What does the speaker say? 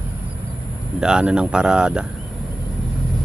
Daanan ng parada.